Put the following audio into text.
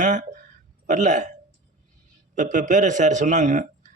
வரல. இப்போ பேரை சார் சொன்னாங்க.